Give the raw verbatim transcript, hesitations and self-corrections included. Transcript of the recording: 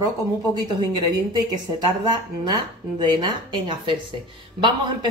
Con muy poquitos ingredientes y que se tarda nada de nada en hacerse. Vamos a empezar.